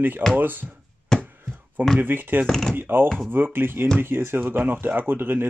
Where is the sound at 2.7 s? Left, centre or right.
Right.